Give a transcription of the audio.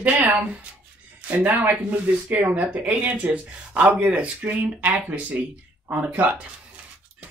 Down, and now I can move this scale up to 8 inches. I'll get extreme accuracy on a cut.